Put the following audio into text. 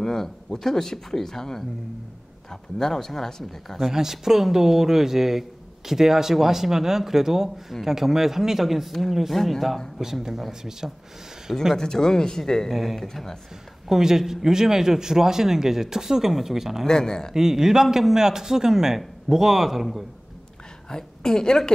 못해도 10% 이상은 다 번다라고 생각하시면 될 것 같습니다. 네, 한 10% 정도를 이제 기대하시고 하시면은 그래도 그냥 경매에서 합리적인 수익률 수준이다 보시면 된다는 말씀이시죠? 요즘 같은 저금리 시대에 괜찮은 것 같습니다. 그럼 이제 요즘에 이제 주로 하시는 게 이제 특수 경매 쪽이잖아요. 네네. 이 일반 경매와 특수 경매 뭐가 다른 거예요? 이렇게.